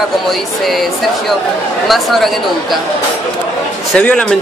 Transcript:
Como dice Sergio, más ahora que nunca. Se vio.